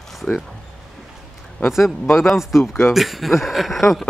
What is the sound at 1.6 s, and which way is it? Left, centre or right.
Speech, left.